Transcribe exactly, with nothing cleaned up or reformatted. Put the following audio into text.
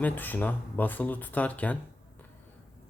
Tuşuna basılı tutarken.